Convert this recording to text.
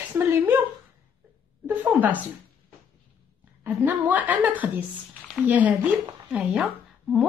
من les murs de fondation. عندنا moins 1 mètre 10، هي هذه، ها هي.